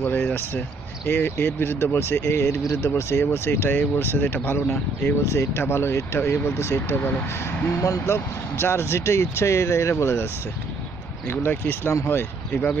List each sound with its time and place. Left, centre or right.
0.1 s speech: left
7.7 s speech: left
8.0 s speech: left
11.2 s speech: left